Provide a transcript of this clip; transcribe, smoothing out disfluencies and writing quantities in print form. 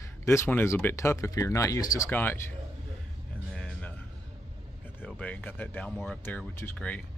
This one is a bit tough if you're not used to Scotch. And then got the Obey, got that Dalmore up there, which is great.